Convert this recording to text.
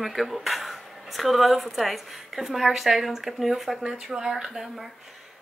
Make-up op. Het scheelde wel heel veel tijd. Ik ga even mijn haar stylen, want ik heb nu heel vaak natural haar gedaan. Maar